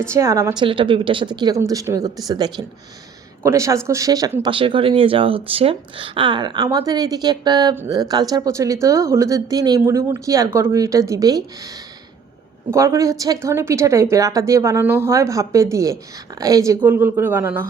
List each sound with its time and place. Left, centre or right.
0.0 s speech: centre
12.7 s speech: centre